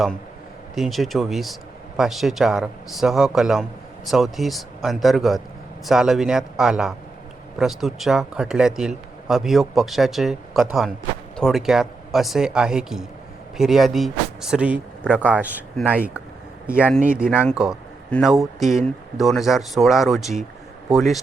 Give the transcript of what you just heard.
324, 504 सह कलम 34 अंतर्गत चालविण्यात आला. प्रस्तुतच्या खटल्यातील अभियोग पक्षाचे कथन थोडक्यात असे आहे की, फिर्यादी श्री. प्रकाश नाईक यांनी दिनांक 9/3/2016 रोजी पोलीस.